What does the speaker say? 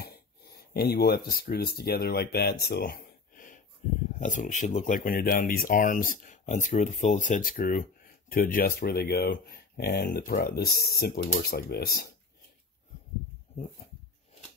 And you will have to screw this together like that, so that's what it should look like when you're done. These arms unscrew with a Phillips head screw to adjust where they go, and this simply works like this.